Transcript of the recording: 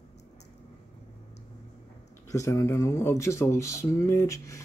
Press that on down a little, just a little smidge.